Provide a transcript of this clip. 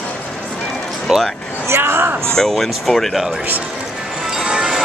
Black. Yes! Bill wins $40.